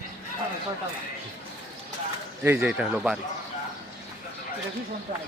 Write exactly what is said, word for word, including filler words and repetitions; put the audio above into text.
এই যে এটা হলো বাড়ি।